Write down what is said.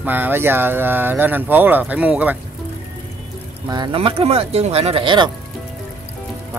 Mà bây giờ lên thành phố là phải mua các bạn. Mà nó mắc lắm á chứ không phải nó rẻ đâu.